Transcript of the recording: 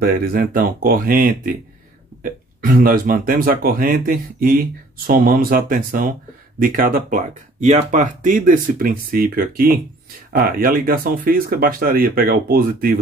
Então, corrente, nós mantemos a corrente e somamos a tensão de cada placa. E a partir desse princípio aqui, e a ligação física bastaria pegar o positivo.